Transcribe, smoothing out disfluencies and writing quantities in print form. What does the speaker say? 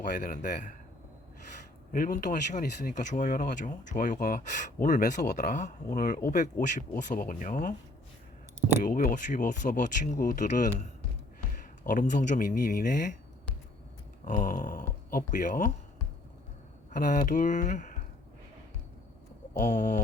가야 되는데 1분 동안 시간이 있으니까 좋아요 하러 가죠. 좋아요가 오늘 몇 서버더라? 오늘 555서버군요. 우리 555서버 친구들은 얼음성 좀 있니 니네? 없고요. 하나 둘.